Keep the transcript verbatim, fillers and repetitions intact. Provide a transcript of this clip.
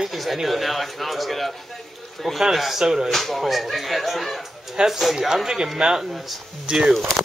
Anyway. Now I can always get up. What kind of soda is it called? Pepsi. Pepsi. I'm drinking Mountain Dew.